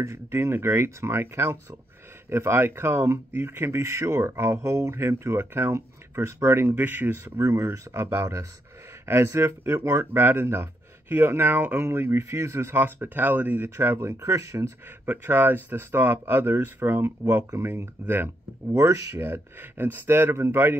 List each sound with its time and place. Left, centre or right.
0.0 s speech: right
6.8 s speech: right
7.2 s speech: right
13.7 s speech: right
15.0 s speech: right